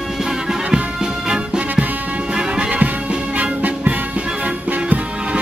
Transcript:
(no speech)